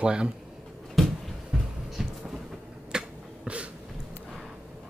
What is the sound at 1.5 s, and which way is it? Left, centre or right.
Music, centre.